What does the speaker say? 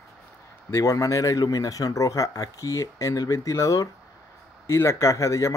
De igual manera, iluminación roja aquí en el ventilador y la caja de llamadas.